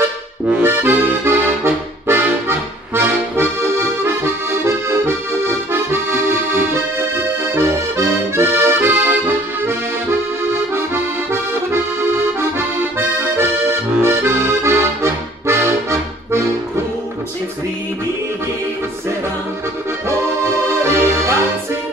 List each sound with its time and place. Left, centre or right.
0.6 s accordion: right
20.4 s music: right